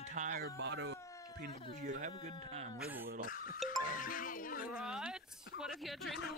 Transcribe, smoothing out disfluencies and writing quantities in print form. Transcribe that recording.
Entire bottle of Pinot Grigio. Have a good time. Live a little. Right? What if you drink?